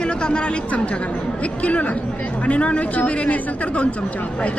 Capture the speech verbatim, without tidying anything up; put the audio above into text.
Kilo तांदळाला एक चमचा घालायचा, एक किलोला. आणि नॉनव्हेजची बिर्याणी असेल तर दोन चमचा वापरायचा.